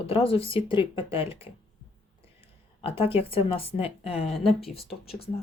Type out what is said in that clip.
Одразу всі три петельки. А так як це в нас не напівстовпчик з